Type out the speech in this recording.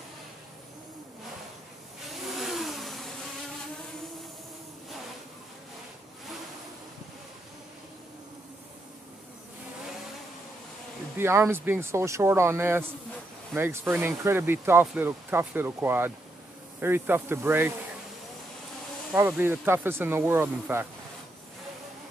The arms being so short on this makes for an incredibly tough little quad. Very tough to break. Probably the toughest in the world, in fact.